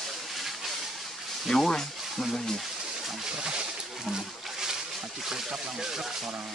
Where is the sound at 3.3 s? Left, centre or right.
Right.